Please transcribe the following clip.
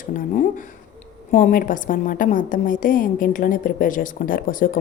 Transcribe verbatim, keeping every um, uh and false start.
Home made పసుపు అనమాట. మా అత్తమ్మ అయితే ఇంక ఇంట్లోనే ప్రిపేర్ చేసుకుంటారు పసుపు.